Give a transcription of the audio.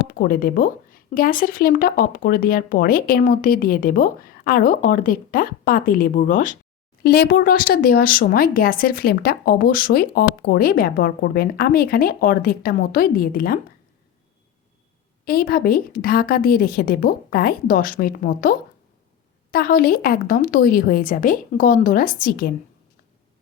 করে দেব। গ্যাসের ফ্লেমটা অফ করে দেওয়ার পরে এর মধ্যে দিয়ে দেব আরও অর্ধেকটা পাতি লেবুর রস। লেবুর রসটা দেওয়ার সময় গ্যাসের ফ্লেমটা অবশ্যই অফ করে ব্যবহার করবেন। আমি এখানে অর্ধেকটা মতোই দিয়ে দিলাম। এইভাবেই ঢাকা দিয়ে রেখে দেব প্রায় 10 মিনিট মতো, তাহলেই একদম তৈরি হয়ে যাবে গন্ধরাজ চিকেন।